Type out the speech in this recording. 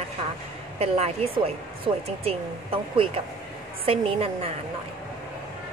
นะคะ เป็นลายที่สวยสวยจริงๆ ต้องคุยกับเส้นนี้นานๆหน่อย